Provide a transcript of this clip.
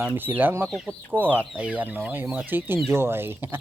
Marami silang makukutkot. Ayan no, yung mga chicken joy.